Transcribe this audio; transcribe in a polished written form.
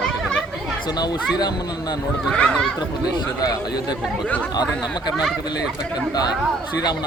ಹೊರಟಿದ್ದೇವೆ. ಸೊ ನಾವು ಶ್ರೀರಾಮನನ್ನು ನೋಡಬೇಕು ಅಂದರೆ ಉತ್ತರ ಪ್ರದೇಶದ ಅಯೋಧ್ಯೆಗೆ ಹೋಗಬೇಕು. ಆದರೆ ನಮ್ಮ ಕರ್ನಾಟಕದಲ್ಲಿ ಇರ್ತಕ್ಕಂಥ ಶ್ರೀರಾಮನ.